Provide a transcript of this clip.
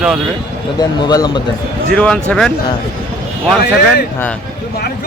দেওয়া যাবে। তো দেন, মোবাইল নাম্বার দেন। 017 17। হ্যাঁ।